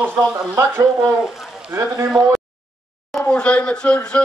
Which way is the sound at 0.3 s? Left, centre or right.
Right.